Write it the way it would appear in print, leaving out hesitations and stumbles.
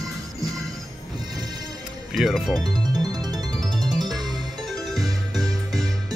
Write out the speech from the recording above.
Beautiful.